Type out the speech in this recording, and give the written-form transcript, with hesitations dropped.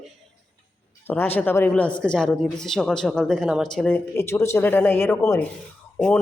তো রাশেদ আবার এগুলো আজকে ঝাড়ু দিয়ে দিচ্ছে সকাল সকাল। দেখেন আমার ছেলে, এই ছোটো ছেলেটা না এরকমেরই, ও।